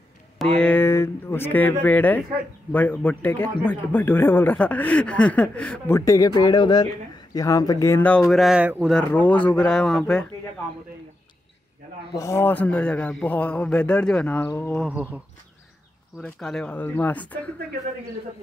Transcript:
ये उसके पेड़ है भुट्टे के, भटूरे बोल रहा था, भुट्टे के पेड़ है उधर। यहाँ पे गेंदा उग रहा है, उधर रोज उग रहा है वहाँ पे। बहुत सुंदर जगह है, बहुत। वेदर जो है ना, ओ हो, पूरे काले बादल, मस्त।